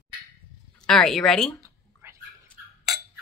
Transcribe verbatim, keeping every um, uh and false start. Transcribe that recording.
All right, you ready?